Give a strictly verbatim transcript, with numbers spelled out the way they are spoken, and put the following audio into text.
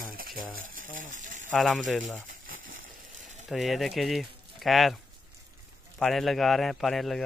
अच्छा, अल्हम्दुलिल्लाह। तो ये देखिए जी, खैर पानी लगा रहे हैं, पानी लगा।